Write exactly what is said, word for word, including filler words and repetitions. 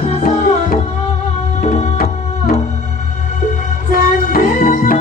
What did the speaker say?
Janji.